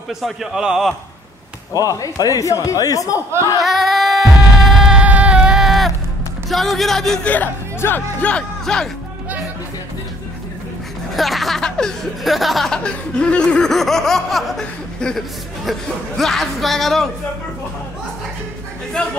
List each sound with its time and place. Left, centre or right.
0.2 s music: centre
1.7 s a man's voice: left
3.6 s a sound: centre
5.0 s a sound: centre
6.5 s music: centre
7.2 s speech: left
11.1 s music: centre
19.0 s speech: centre